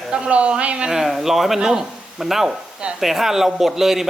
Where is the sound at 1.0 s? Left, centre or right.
Centre.